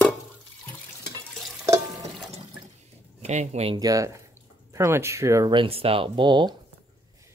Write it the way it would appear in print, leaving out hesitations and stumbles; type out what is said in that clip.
Okay, we got pretty much your rinsed out bowl.